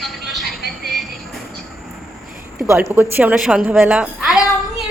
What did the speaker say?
একটু গল্প করছি আমরা সন্ধ্যাবেলা। আরে আমি।